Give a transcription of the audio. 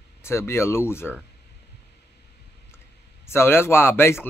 to be a loser. So that's why I basically